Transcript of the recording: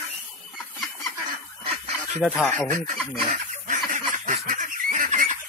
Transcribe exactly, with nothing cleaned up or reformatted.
ꯁꯤꯅ ꯊꯥ ꯑꯍꯨꯝꯅꯦ ꯁꯤꯁꯦ꯫